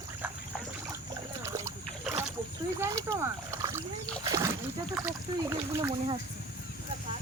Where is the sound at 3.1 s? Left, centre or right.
Centre.